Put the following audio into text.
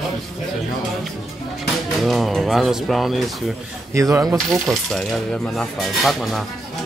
So, Walnuss Brownies. Hier soll irgendwas Rohkost sein. Ja, wir werden mal nachfragen. Frag mal nach.